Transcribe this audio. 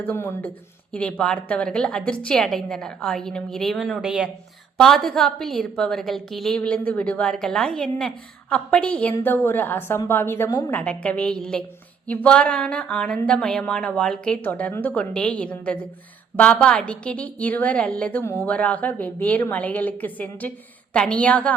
உண்டு. இதை பார்த்தவர்கள் அதிர்ச்சி அடைந்தனர். ஆயினும் இறைவனுடைய பாதுகாப்பில் இருப்பவர்கள் கீழே விழுந்து விடுவார்களா என்ன? அப்படி எந்த ஒரு அசம்பாவிதமும் நடக்கவே இல்லை. இவ்வாறான ஆனந்தமயமான வாழ்க்கை தொடர்ந்து கொண்டே இருந்தது. பாபா அடிக்கடி இருவர் அல்லது மூவராக வெவ்வேறு மலைகளுக்கு சென்று தனியாக